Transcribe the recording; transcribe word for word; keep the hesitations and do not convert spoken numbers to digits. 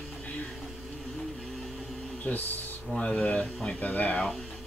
Just wanted to point that out.